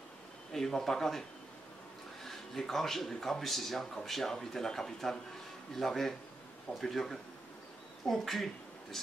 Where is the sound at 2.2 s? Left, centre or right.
Centre.